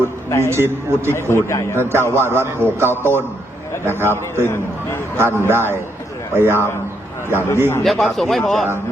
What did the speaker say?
วิชิตวุฒิคุณท่านเจ้าวาดวัดโพเก้าต้น นะครับ ซึ่งท่านได้พยายามอย่างยิ่ง เดี๋ยวความสูงไม่พอ ที่จะ